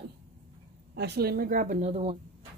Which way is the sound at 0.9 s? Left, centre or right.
Right.